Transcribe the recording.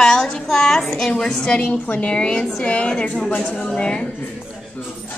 Biology class, and we're studying planarians today. There's a whole bunch of them there.